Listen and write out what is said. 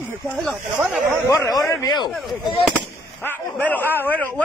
Corre, corre el video. Ah, bueno, ah, bueno.